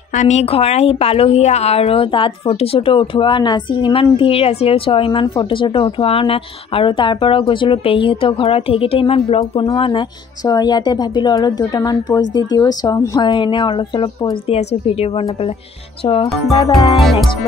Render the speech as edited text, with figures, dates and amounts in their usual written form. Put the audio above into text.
আমি ঘৰ আহি পালোহি আৰু তাত ফটো চটো উঠোৱা নাছিল, ইমান ভিৰ আছিল। চ' ইমান ফটো চটো উঠোৱাও নাই। আৰু তাৰ পৰা গৈছিলোঁ পেহীহঁতৰ ঘৰত, সেইকেইটা ইমান ব্লগ বনোৱা নাই। চ' ইয়াতে ভাবিলোঁ অলপ দুটামান প'জ দি দিওঁ। চ' মই এনে অলপ চলপ প'জ দি আছোঁ ভিডিঅ' বনাই পেলাই। চ' bye bye, next.